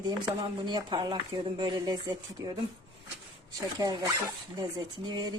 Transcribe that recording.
Dediğim zaman bu niye parlak diyordum, böyle lezzetli diyordum. Şeker ve tuz lezzetini veriyor.